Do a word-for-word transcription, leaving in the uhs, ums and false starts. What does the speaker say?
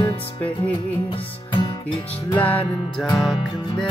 Space, each line and dark.